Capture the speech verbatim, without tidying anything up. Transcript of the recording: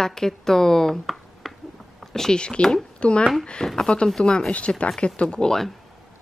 Takéto šišky tu mám a potom tu mám ešte takéto gule.